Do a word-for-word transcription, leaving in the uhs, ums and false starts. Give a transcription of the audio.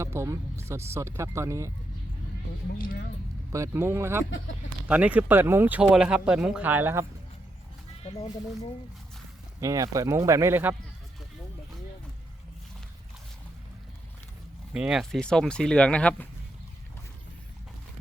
ครับผมสดๆครับตอนนี้ เปิดมุ้งแล้วครับ ตอนนี้คือเปิดมุ้งโชว์แล้วครับ เปิดมุ้งขายแล้วครับ ก็นอนแต่ในมุ้ง เนี่ยเปิดมุ้งแบบนี้เลยครับ เนี่ยสีส้มสีเหลืองนะครับ